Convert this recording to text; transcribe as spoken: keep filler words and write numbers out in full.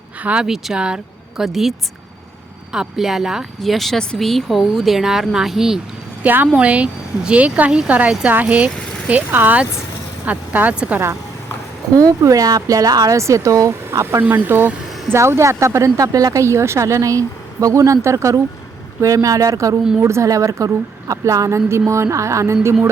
हा विचार कधीच आपल्याला यशस्वी होऊ देणार नाही. त्यामुळे जे काही करायचं आहे ते आज आत्ताच करा. खूप वेळा आपल्याला आळस येतो. आपण म्हणतो, जाऊ दे, आतापर्यंत आपल्याला काही यश आलं नाही, बघू नंतर करू, वेळ मिळाल्यावर करू, मूड झाल्यावर करू. आपला आनंदी मन, आनंदी मूड.